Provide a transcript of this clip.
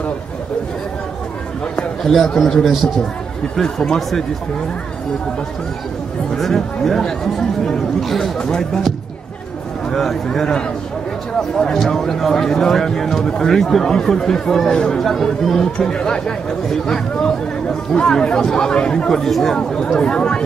خليها كما تريد. He played for Marseille, this Ferreira. Played for Bastia. Ferreira? Yeah. Good player, right back. Yeah, Ferreira. No, you know, Rincon play for Dynamo Kiev. Who's Rincon? Rincon is here.